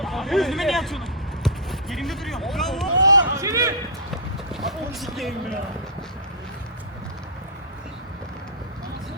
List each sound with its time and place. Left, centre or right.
0.0 s speech: centre
1.5 s basketball bounce: centre
3.0 s run: centre
3.3 s speech: centre
4.9 s speech: centre